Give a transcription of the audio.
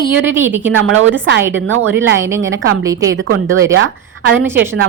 ഈ ഒരു രീതിക്ക് നമ്മൾ ഒരു സൈഡിൽ നിന്ന് ഒരു ലൈൻ ഇങ്ങനെ കംപ്ലീറ്റ് ചെയ്ത് കൊണ്ടുവരിക. അതിനുശേഷം.